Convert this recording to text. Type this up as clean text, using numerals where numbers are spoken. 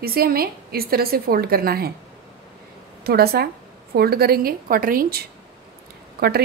इसे हमें इस तरह से फोल्ड करना है। थोड़ा सा फोल्ड करेंगे, क्वार्टर इंच।